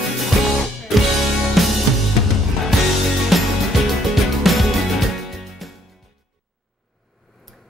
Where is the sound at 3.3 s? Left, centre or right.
Centre.